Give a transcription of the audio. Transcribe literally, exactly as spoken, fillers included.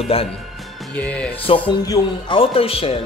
Yes. So kung yung outer shell